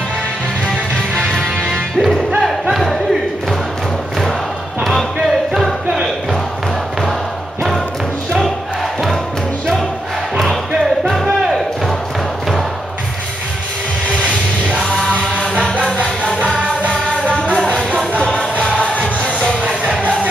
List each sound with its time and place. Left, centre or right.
1.1 s music: centre
2.7 s a sound: centre
4.8 s music: centre
11.4 s a sound: centre
14.1 s music: right
16.3 s music: right
17.6 s music: centre